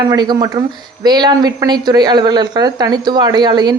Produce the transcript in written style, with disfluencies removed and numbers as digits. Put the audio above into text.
வணிகம் மற்றும் வேளாண் விற்பனைத்துறை அலுவலர்கள் தனித்துவ அடையாள எண்.